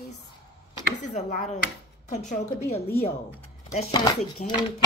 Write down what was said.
This is a lot of control. Could be a Leo that's trying to gain.